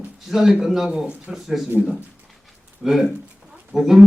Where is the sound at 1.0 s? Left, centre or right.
Centre.